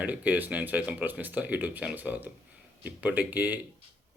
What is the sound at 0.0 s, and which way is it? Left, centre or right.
Speech, right.